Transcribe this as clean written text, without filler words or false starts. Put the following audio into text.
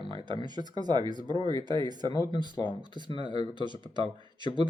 І там він щось сказав, і зброю, і те, і все. Ну, одним словом, хтось мене теж питав, чи буде.